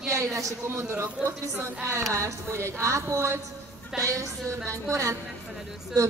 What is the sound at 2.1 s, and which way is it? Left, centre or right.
Speech, right.